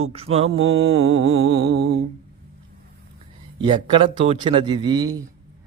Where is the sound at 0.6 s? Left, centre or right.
Right.